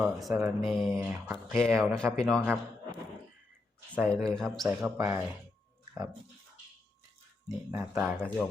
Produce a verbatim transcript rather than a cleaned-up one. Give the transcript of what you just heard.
สะระแหน่ผักแพรวนะครับ พี่น้องครับ ใส่เลยครับใส่เข้าไปครับ นี่หน้าตาก็จะออก